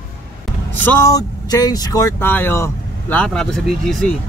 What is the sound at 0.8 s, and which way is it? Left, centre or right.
Speech, centre.